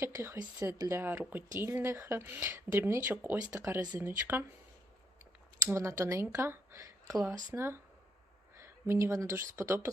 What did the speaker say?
Якихось для рукодільних дрібничок ось така резиночка. Вона тоненька, класна. Мені вона дуже сподобалася.